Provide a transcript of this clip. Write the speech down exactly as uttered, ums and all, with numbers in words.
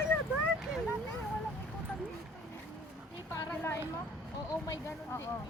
Hindi, parang Kilain mo? Oo, may ganun din. Oo.